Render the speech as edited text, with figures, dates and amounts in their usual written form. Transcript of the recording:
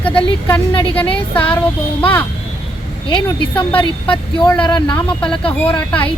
ಕನ್ನಡಿಗನೇ ಸಾರ್ವಭೌಮ. ಏನು ಡಿಸೆಂಬರ್ 27ರ ನಾಮಫಲಕ ಹೋರಾಟ.